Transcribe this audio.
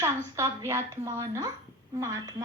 সংস্তব্যাত্মন মাত্মা।